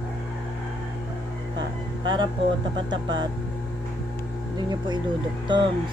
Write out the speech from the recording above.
Para po tapat-tapat, doon nyo po iduduktong.